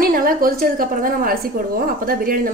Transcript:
தண்ணி நல்லா கொதிச்சதுக்கு அப்புறம் தான் நம்ம அரிசி போடுவோம். அப்பதான் பிரியாணி.